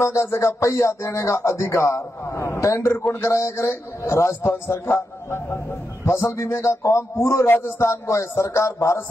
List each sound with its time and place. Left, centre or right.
0.0 s music: left
2.6 s a man's voice: left
7.9 s music: left